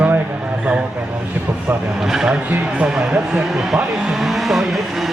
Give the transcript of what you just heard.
Kolejna załoga nam się podstawia na starcie i co najlepsze, jak nie pamięć nie myli, to jest.